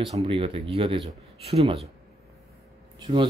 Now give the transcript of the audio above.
3분의 2가 돼, 2가 되죠. 수렴하죠. 수렴하죠.